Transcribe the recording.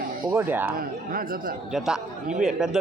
ఒకటి జత. ఇవి పెద్ద.